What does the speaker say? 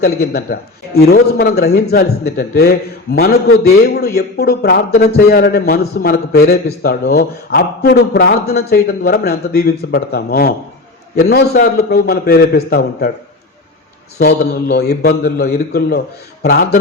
కలిగిందంట. ఈరోజు మనం గ్రహించాల్సింది ఏంటంటే, మనకు దేవుడు ఎప్పుడు ప్రార్థన చేయాలనే మనసు మనకు ప్రేరేపిస్తాడో అప్పుడు ప్రార్థన చేయడం ద్వారా మనం ఎంత దీవించబడతామో. ఎన్నోసార్లు ప్రభు మనం ప్రేరేపిస్తూ ఉంటాడు. శోధనల్లో, ఇబ్బందుల్లో, ఇరుకుల్లో ప్రార్థన.